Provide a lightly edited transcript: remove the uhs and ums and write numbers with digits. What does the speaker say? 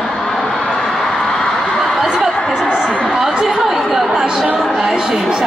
마지막 대성 씨，好，最后一个大声来选一下。